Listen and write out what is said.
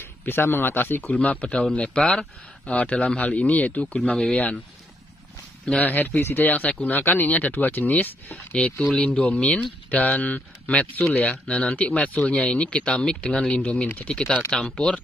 Bisa mengatasi gulma berdaun lebar, dalam hal ini yaitu gulma wewean. Nah, herbisida yang saya gunakan ini ada dua jenis, yaitu Lindomin dan Metsul ya. Nah, nanti Metsulnya ini kita mix dengan Lindomin. Jadi kita campur.